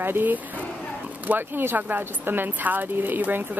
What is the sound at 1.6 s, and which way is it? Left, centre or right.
A woman's voice, right.